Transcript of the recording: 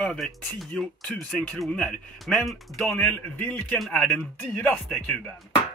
Över 10 000 kronor. Men Daniel, vilken är den dyraste kuben?